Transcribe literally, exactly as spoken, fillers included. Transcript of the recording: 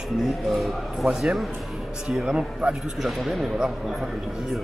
Je finis euh, troisième, ce qui est vraiment pas du tout ce que j'attendais, mais voilà, encore une fois, comme j'ai dit,